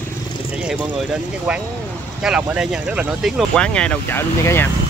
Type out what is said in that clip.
Mình sẽ giới thiệu mọi người đến cái quán cháo lòng ở đây nha, rất là nổi tiếng luôn, quán ngay đầu chợ luôn nha cả nhà.